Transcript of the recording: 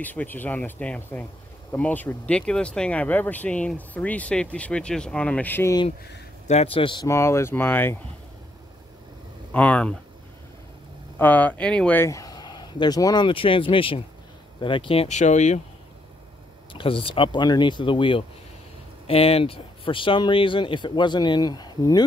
Switches on this damn thing. The most ridiculous thing I've ever seen. 3 safety switches on a machine that's as small as my arm. Anyway, there's one on the transmission that I can't show you because it's up underneath of the wheel. And for some reason, if it wasn't in